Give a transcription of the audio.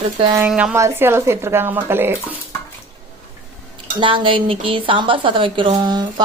இருக்கேன். எங்கள் அம்மா அரிசி அலசிட்டு இருக்காங்க மக்களே. நாங்கள் இன்னைக்கு சாம்பார் சாதம் வைக்கிறோம்.